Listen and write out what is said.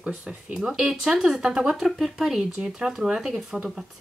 Questo è figo. E 174 per Parigi. Tra l'altro guardate che foto pazzesca.